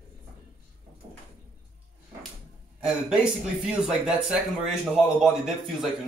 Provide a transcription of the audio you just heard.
And it basically feels like that second variation, the hollow body dip, feels like you're